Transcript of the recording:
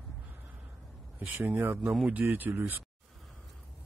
Еще ни одному деятелю искусства.